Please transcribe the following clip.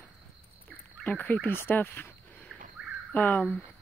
and creepy stuff.